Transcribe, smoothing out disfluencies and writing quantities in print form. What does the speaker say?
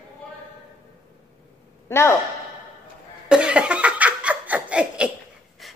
No.